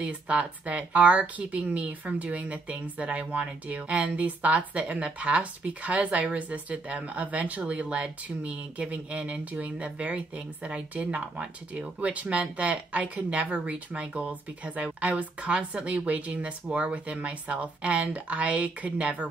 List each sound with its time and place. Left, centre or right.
0.0 s speech: right